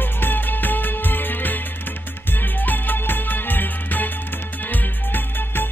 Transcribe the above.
(no speech)